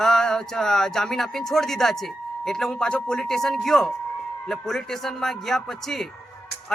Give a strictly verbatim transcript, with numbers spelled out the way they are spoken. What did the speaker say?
જામીન આપીને છોડી દીધા છે. એટલે હું પાછો પોલીસ સ્ટેશન ગયો. એટલે પોલીસ સ્ટેશનમાં ગયા પછી.